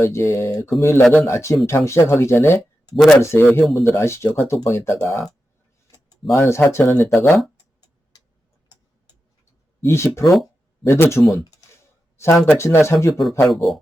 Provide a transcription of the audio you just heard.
이제 금요일 날은 아침 장 시작하기 전에 뭐라 그랬어요? 회원분들 아시죠? 카톡방에다가 14,000원에다가 20% 매도 주문, 상한가 친날 30% 팔고.